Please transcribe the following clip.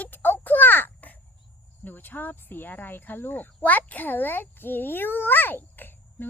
8 o'clock. หนูชอบสีอะไรคะลูก What color do you like? หนู